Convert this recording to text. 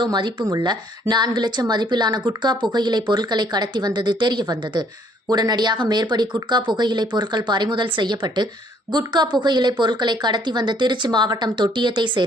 மதிப்புமுள்ள 4 லட்சம் மதிப்பிலான குட்கா புகையிலை பொருட்களை கடத்தி வந்தது தெரியவந்தது. உடனடியாக மேற்படி குட்கா புகையிலை பொருட்கள் பறிமுதல் செய்யப்பட்டு குட்கா புகையிலை பொருட்களை கடத்தி வந்த திருச்சி மாவட்டம் தொட்டியத்தை சேர்ந்த.